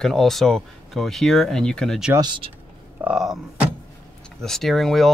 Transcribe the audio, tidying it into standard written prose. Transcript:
Can also go here and you can adjust the steering wheel.